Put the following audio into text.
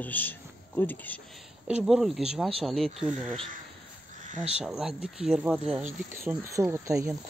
Ераш кӀоригаш. Уж боргӀилгаш вӀашагӀле туллар. МашаАллахӀ, дика яр, бакъдар аьлча, дика сона совгӀата енна.